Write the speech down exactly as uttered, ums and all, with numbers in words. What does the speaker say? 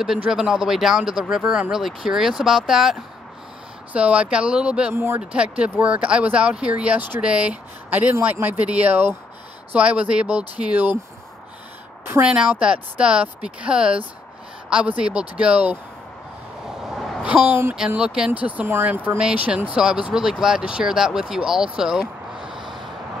Been driven all the way down to the river. I'm really curious about that. So I've got a little bit more detective work. I was out here yesterday. I didn't like my video, so I was able to print out that stuff because I was able to go home and look into some more information. So I was really glad to share that with you also.